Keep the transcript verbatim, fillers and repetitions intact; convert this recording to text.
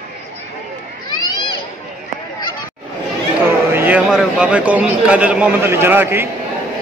तो ये हमारे बाबा कौम कायद मोहम्मद अली जिन्ना की।